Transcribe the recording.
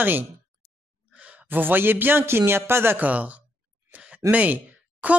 Vous voyez bien qu'il n'y a pas d'accord. Mais